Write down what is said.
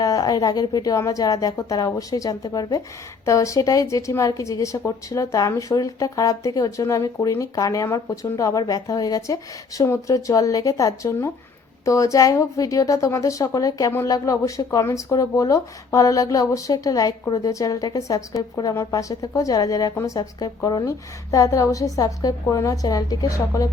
এর আগের ভিডিও আমার যারা দেখো তারা অবশ্যই জানতে পারবে। তো সেটাই জেঠিমা আর কি জিজ্ঞাসা করছিল। তা আমি শরীরটা খারাপ দেখে ওর জন্য আমি করিনি, কানে আমার প্রচণ্ড আবার ব্যথা হয়ে গেছে সমুদ্রের জল লেগে, তার জন্য। তো যাই হোক, ভিডিওটা তোমাদের সকলের কেমন লাগলো অবশ্যই কমেন্টস করে বলো। ভালো লাগলে অবশ্যই একটা লাইক করে দিও, চ্যানেলটাকে সাবস্ক্রাইব করে আমার পাশে থেকো। যারা যারা এখনও সাবস্ক্রাইব করোনি তারা তারা অবশ্যই সাবস্ক্রাইব করে নাও চ্যানেলটিকে। সকলে।